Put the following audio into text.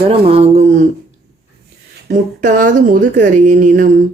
நகரமாகும். முட்டாது முதுகரியின் இனம்.